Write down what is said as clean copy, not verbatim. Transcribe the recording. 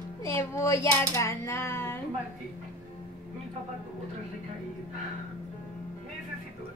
Le voy a ganar. Marty, mi papá tuvo otra recaída. Necesito.